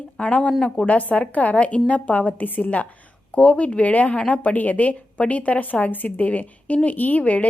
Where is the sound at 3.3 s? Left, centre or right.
Left.